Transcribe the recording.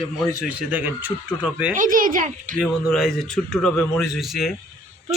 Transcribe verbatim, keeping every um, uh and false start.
মরিচ হয়েছে দেখেন ছোট্ট টপে। এই যে এই যে। প্রিয় বন্ধুরা, এই যে ছোট্ট টপে মরিচ হয়েছে।